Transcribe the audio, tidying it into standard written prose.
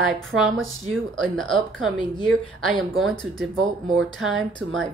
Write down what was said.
I promise you in the upcoming year, I am going to devote more time to my